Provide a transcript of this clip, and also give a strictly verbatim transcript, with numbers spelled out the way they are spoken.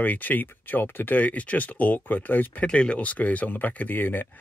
Very cheap job to do. It's just awkward. Those piddly little screws on the back of the unit.